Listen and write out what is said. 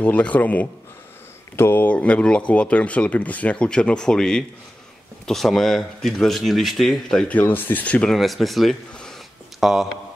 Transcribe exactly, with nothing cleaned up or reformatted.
Tohohle chromu. To nebudu lakovat, to jenom přelepím prostě nějakou černou folii. To samé ty dveřní lišty, tady tyhle ty stříbrné nesmysly. A